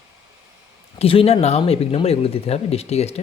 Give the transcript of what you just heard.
কিছুই না, নাম, এপিক নম্বর এগুলো দিতে হবে, ডিস্ট্রিক্ট, স্টেট।